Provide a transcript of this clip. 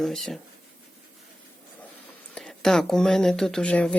Так, у мене тут уже.